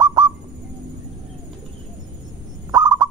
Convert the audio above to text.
(no speech)